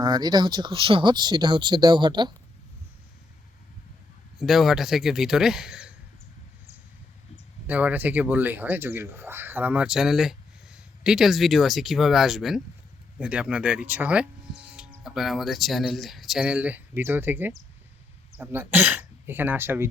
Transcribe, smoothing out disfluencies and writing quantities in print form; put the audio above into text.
আর এটা হচ্ছে খুব সহজ, এটা হচ্ছে দেওহাটা। দেওহাটা থেকে ভিতরে, দেওহাটা থেকে বললেই হয় যোগীর গুহা। আর আমার চ্যানেলে ডিটেলস ভিডিও আছে কিভাবে আসবেন, যদি আপনাদের ইচ্ছা হয় আপনারা আমাদের চ্যানেলের ভিতরে থেকে আপনার এখানে আসার।